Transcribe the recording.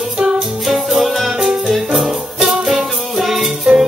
Y solamente tú, y tú, y tú.